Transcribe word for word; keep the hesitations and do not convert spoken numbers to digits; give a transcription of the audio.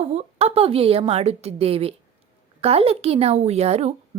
ಅಪವ್ಯಯ ಮಾಡುತ್ತಿದ್ದೇವೆ. ಕಾಲಕ್ಕೆ ನಾವು ಯಾರೂ.